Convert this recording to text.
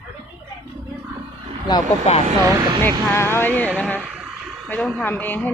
เราก็ฝากท้องกับแม่ค้าไว้นี่แหละนะคะ ไม่ต้องทำเองให้